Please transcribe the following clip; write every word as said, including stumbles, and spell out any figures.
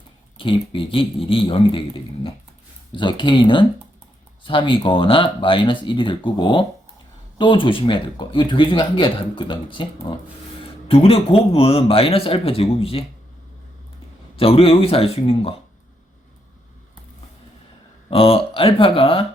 K 빼기 일이 영이 되게 되겠네. 그래서 K는 삼이거나 마이너스 일이 될 거고, 또 조심해야 될 거. 이거 두 개 중에 한 개가 답이거든, 그치? 어. 두 근의 곱은 마이너스 알파 제곱이지. 자, 우리가 여기서 알 수 있는 거. 어, 알파가.